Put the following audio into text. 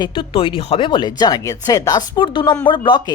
সেতু তৈরি হবে বলে জানা গিয়েছে। দাসপুর 2 নম্বর ব্লকে।